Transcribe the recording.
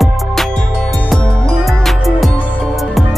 (no speech)